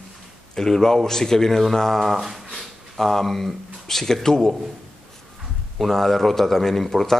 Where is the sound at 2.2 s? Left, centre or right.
Centre.